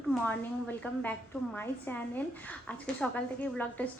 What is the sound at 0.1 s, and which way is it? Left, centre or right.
A woman's voice, centre.